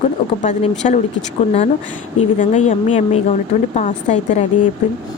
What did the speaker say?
ఒక 10 నిమిషాలు ఉడికించుకున్నాను. ఈ విధంగా యమ్మీ యమ్మీగా ఉన్నటువంటి పాస్తా అయితే రెడీ అయిపోయింది.